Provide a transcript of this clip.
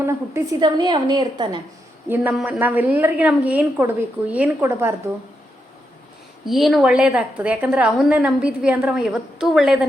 ಹುಟ್ಟಿಸಿದವನೇ ಅವನೇ ಇರ್ತಾನೆ. ಇನ್ನು ನಾವೆಲ್ಲರಿಗೆ ನಮ್ಗೆ ಏನು ಕೊಡಬೇಕು, ಏನು ಕೊಡಬಾರ್ದು, ಏನು ಒಳ್ಳೇದಾಗ್ತದೆ. ಯಾಕಂದ್ರೆ ಅವನ್ನ ನಂಬಿದ್ವಿ ಅಂದ್ರೆ ಅವ ಯಾವತ್ತೂ ಒಳ್ಳೇದನ್ನೇ.